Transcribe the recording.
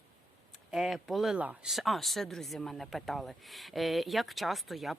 Полила. А, ще, друзі, мене питали, як часто я